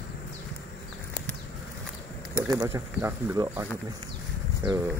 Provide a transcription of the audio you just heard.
Oke, baca aku ndelok anu nih. Yo.